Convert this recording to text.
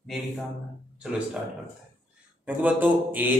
नहीं निकालना। चलो स्टार्ट करते हैं। मेरे को बताओ।